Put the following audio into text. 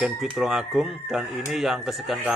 Genbi Tulungagung, dan ini yang kesekian.